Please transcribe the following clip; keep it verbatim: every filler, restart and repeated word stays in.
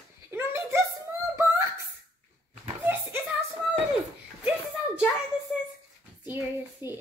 In only this small box. This is how small it is. This is how giant this is. Seriously.